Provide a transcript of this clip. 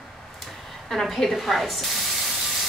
And I paid the price.